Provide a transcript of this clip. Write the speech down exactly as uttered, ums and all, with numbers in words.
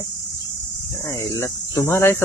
काय तुम्हाला.